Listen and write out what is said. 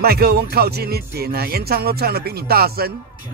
麦克风靠近一点啊，原唱都唱得比你大声。